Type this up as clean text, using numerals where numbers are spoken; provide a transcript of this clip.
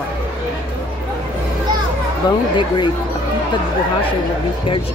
Van de Graaff, a fita de borracha eu vou brincar de